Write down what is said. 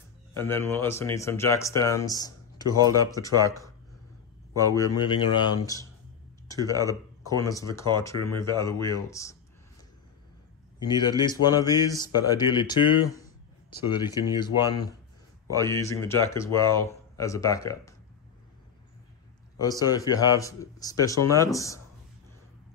And then we'll also need some jack stands to hold up the truck while we're moving around to the other corners of the car to remove the other wheels. You need at least one of these, but ideally two, so that you can use one while you're using the jack as well as a backup. Also, if you have special nuts